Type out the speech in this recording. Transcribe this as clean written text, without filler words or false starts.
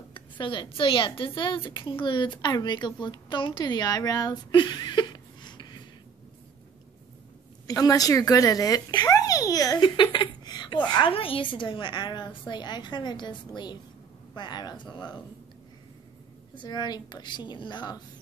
So good. So yeah, this concludes our makeup look. Don't do the eyebrows. Unless you're good at it. Hey! Well, I'm not used to doing my eyebrows. Like, I kind of just leave my eyebrows alone. Because they're already bushy enough.